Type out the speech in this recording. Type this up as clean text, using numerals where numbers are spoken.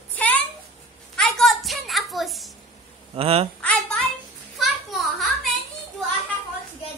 10. I got 10 apples. I buy 5 more. How many do I have altogether?